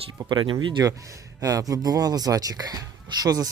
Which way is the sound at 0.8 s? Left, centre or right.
Right.